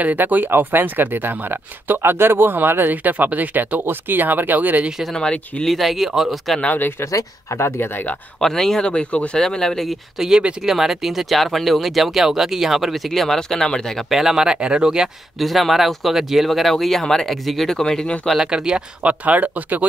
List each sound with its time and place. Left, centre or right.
0.0 s speech: right
5.1 s speech: centre
5.7 s speech: centre
7.0 s speech: left
7.9 s speech: left
8.4 s speech: centre
9.4 s speech: centre
10.1 s speech: centre
14.1 s speech: centre
15.3 s speech: centre
18.4 s speech: centre
19.0 s speech: right